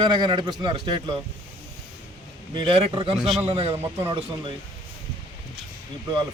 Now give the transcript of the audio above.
నడిపిస్తున్నారు స్టేట్లో. మీ డైరెక్టర్ కన్సర్న్లోనే కదా మొత్తం నడుస్తుంది. ఇప్పుడు వాళ్ళు.